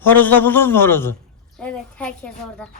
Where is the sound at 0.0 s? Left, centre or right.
Centre.